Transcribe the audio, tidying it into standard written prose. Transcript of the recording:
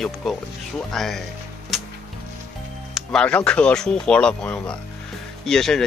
又不够。你说，哎，晚上可出活了，朋友们，夜深人。